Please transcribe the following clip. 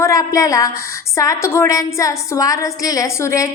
आपल्याला 7 घोड्यांचा स्वार असलेल्या सूर्याची.